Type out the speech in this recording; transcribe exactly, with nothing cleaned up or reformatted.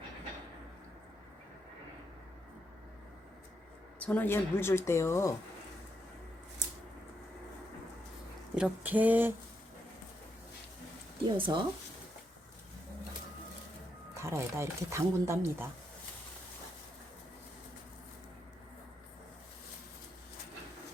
저는 얘 물 줄 때요, 이렇게 띄어서 다라에다 이렇게 담근답니다.